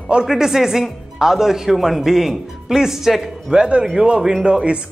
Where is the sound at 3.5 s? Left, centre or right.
Centre.